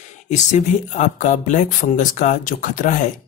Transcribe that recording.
इससे भी आपका ब्लैक फंगस का जो खतरा है।